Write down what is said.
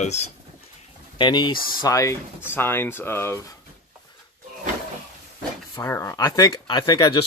Any signs of firearm? I think I just